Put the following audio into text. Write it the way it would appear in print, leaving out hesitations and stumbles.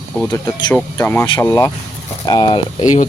কবুতরটার চোখটা মাশাল্লাহ। আর এই।